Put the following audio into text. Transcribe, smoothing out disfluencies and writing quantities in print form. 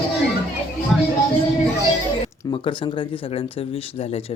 मकर संक्रांती सगळ्यांचं विश झाल्याच्या.